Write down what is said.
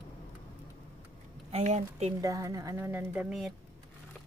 Ayan, tindahan ng ano, ng damit.